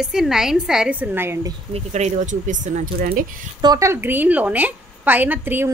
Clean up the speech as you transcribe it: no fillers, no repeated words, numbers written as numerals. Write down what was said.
9 శారీస్ ఉన్నాయండి. మీకు ఇక్కడ ఇదిగో చూపిస్తున్నాను చూడండి. టోటల్ గ్రీన్లోనే పైన 3.